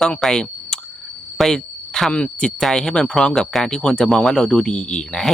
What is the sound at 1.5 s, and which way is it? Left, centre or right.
Speech, centre.